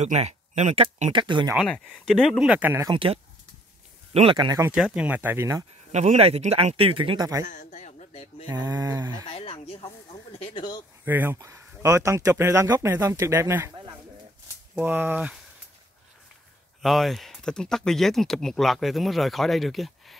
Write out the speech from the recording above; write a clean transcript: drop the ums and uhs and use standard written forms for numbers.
Được nè, nên mình cắt từ hồi nhỏ nè, chứ nếu đúng là cành này nó không chết. Đúng là cành này không chết, nhưng mà tại vì nó vướng đây thì chúng ta ăn tiêu thì chúng ta phải. Anh thấy không, nó đẹp mê. À. Phải 7 lần chứ không có để được. Ghê không? Rồi tăng chụp này, tăng gốc này, tăng chụp đẹp nè. Wow. Rồi, tôi tắt video tôi chụp một loạt rồi tôi mới rời khỏi đây được chứ.